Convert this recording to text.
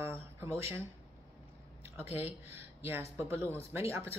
Promotion. Okay, yes, but balloons, many opportunities.